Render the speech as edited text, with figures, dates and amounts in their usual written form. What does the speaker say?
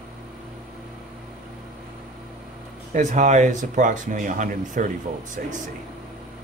As high as approximately 130 volts AC.